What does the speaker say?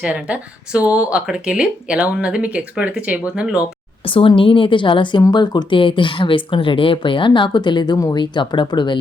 So అక్కడికి వెళ్ళి ఎలా ఉన్నది మీకు ఎక్స్ప్లోర్ అయితే చేయబోతున్నాను లోపల. సో నేనైతే చాలా సింపుల్ కుర్తీ అయితే వేసుకొని రెడీ అయిపోయా. నాకు తెలీదు మూవీకి అప్పుడప్పుడు.